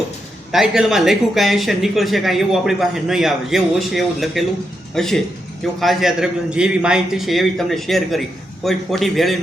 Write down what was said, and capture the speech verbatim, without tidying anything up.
ટાઇટલમાં લખ્યું કાંઈ હશે, નીકળશે કાંઈ એવું આપણી પાસે નહીં આવે. જેવું હશે એવું જ લખેલું હશે, એવું ખાસ યાદ રાખજો. જેવી માહિતી છે એવી તમને શેર કરી, કોઈ ખોટી ભેળી.